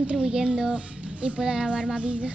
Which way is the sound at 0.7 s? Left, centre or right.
Right.